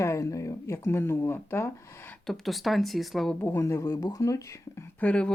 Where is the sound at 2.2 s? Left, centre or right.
Centre.